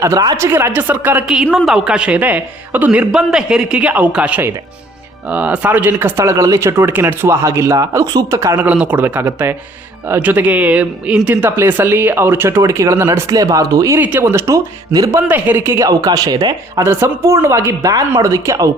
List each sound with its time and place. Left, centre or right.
0.3 s speech: right
0.7 s speech: right
1.5 s a man's voice: centre
3.2 s a man's voice: centre; by 8.5 s right
8.5 s speech: centre
13.2 s speech: right
14.0 s speech: right
15.3 s speech: right
15.8 s speech: right
16.7 s speech: right